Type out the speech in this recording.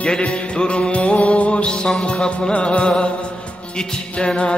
Gelip durmuşsam kapına, itten.